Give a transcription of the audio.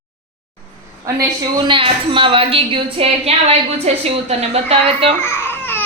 અને શિવુને હાથમાં વાગી ગયું છે. ક્યાં વાગ્યું છે શિવ, તને બતાવે તો?